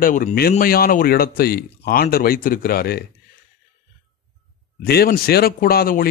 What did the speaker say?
ஒரு மேன்மையான ஒரு இடத்தை ஆண்டவர் வைத்திருக்கிறாரே. தேவன் சேரக்கூடாத ஒளி.